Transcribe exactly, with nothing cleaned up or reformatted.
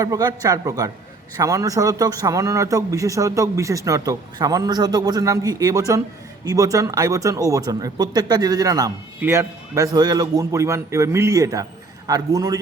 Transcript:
প্রকার? চার প্রকার। সামান্য সদর্থক, সামান্য নঞর্থক, বিশেষ সদর্থক, বিশেষ নঞর্থক। সামান্য সদর্থক বচন নাম কি? এ বচন, ই বচন, আই বচন, ও বচন। প্রত্যেকটা যেটা যেটা নাম। ক্লিয়ার? ব্যাস, হয়ে গেল গুণ পরিমাণ। এবার মিলিয়ে এটা আর গুণ অনুযায়ী।